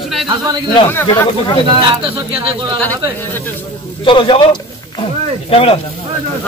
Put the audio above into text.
না, যেটা করছো সেটা করো। চলো যাবো ক্যামেরা।